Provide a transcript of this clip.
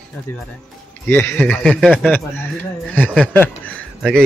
क्या दिखा रहा है? ये।